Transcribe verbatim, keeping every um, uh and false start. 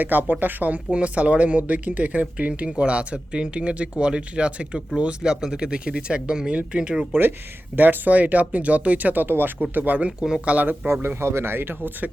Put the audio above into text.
কাপড়টা সম্পূর্ণ সালোয়ারের মধ্যে কিন্তু এখানে প্রিন্টিং করা আছে। প্রিন্টিংয়ের যে কোয়ালিটিটা আছে একটু ক্লোজলি আপনাদেরকে দেখিয়ে দিচ্ছি, একদম মিল প্রিন্টের উপরে। That's why এটা আপনি যত ইচ্ছা তত ওয়াশ করতে পারবেন, কোনো কালারের প্রবলেম হবে না। এটা হচ্ছে।